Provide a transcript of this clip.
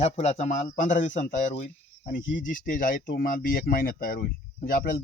ह्या फुलाचा माल 15 दिवसांनी तयार होईल आणि ही जी स्टेज आहे तो माल बी एक महिन्यात तयार होईल. म्हणजे आपल्याला.